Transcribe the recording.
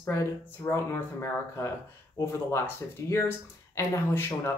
Spread throughout North America over the last 50 years and now has shown up.